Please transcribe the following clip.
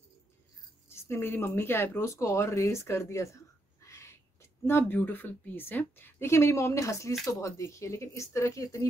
जिसने मेरी मम्मी के आईब्रोज को और रेज कर दिया था। कितना ब्यूटीफुल पीस है। देखिए मेरी मॉम ने हसलीज तो बहुत देखी है, लेकिन इस तरह की इतनी